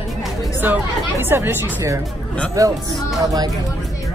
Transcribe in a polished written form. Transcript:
So he's having issues here. His belts are like.